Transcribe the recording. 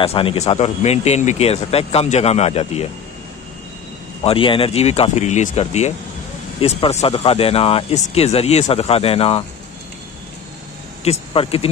आसानी के साथ, और मेंटेन भी किया जा सकता है, कम जगह में आ जाती है और ये एनर्जी भी काफ़ी रिलीज़ करती है। इस पर सदका देना, इसके ज़रिए सदका देना, किस पर कितनी।